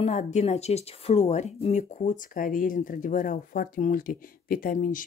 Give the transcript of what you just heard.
Una din acești flori micuți, care ele într-adevăr au foarte multe vitamine și